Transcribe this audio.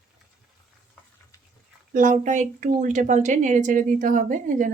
লাউটা একটু উল্টে পাল্টে নেড়ে চেড়ে দিতে হবে যেন।